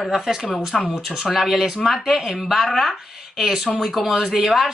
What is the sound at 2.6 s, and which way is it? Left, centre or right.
Speech, centre.